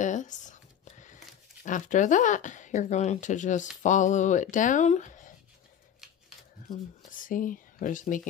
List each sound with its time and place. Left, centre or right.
0.0 s a sound: left
1.0 s speech: left
7.1 s speech: left